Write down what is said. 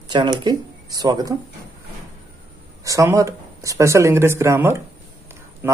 ఛానల్కి స్వాగతం. Summer special English grammar.